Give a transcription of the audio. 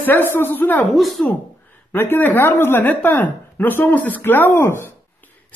Eso? Eso es un abuso. No hay que dejarnos, la neta. No somos esclavos.